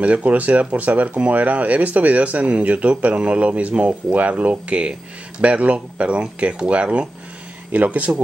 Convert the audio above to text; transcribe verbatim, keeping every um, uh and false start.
Me dio curiosidad por saber cómo era. He visto videos en YouTube, pero no es lo mismo jugarlo que verlo, perdón, que jugarlo. Y lo quise jugar.